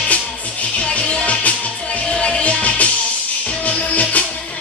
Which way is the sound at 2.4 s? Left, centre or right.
Left.